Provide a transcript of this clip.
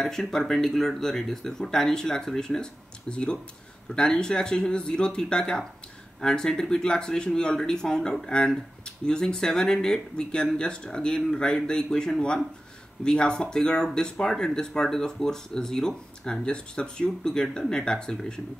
Direction perpendicular to the radius. Therefore, tangential acceleration is 0. So tangential acceleration is 0 theta cap, and centripetal acceleration we already found out, and using 7 and 8 we can just again write the equation 1. We have figured out this part, and this part is of course 0, and just substitute to get the net acceleration.